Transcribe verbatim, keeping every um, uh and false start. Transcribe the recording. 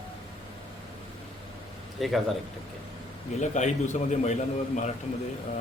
एक हजार एक टक्के. गेल्या काही दिवसामध्ये महिलांवर महाराष्ट्रामध्ये.